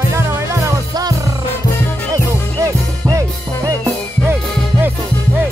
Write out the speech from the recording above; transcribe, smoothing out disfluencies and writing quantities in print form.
Bailar, a bailar, a gozar. Eso, ey, ey, ey, ey, eso, ey.